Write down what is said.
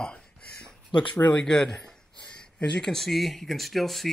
Looks really good. As you can see, you can still see